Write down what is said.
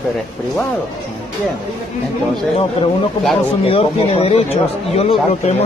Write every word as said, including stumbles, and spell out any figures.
Pero es privado, ¿me entiende? Entonces, no, pero uno como claro, consumidor como tiene derechos y yo lo, lo que hemos